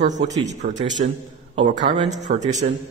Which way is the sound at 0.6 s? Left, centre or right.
Right.